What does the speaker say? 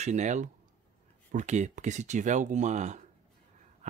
Chinelo. Por quê? Porque se tiver alguma